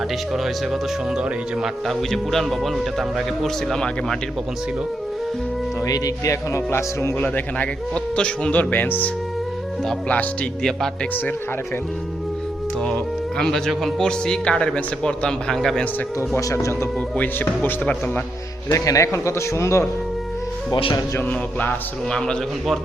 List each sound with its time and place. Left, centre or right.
0.3 s speech: centre
5.8 s a man's voice: left
7.2 s speech: left
8.7 s speech: left
10.6 s speech: centre
11.1 s speech: left
12.8 s speech: centre
16.4 s a man's voice: left
17.2 s speech: left
18.7 s a man's voice: left
21.2 s speech: left
22.1 s speech: centre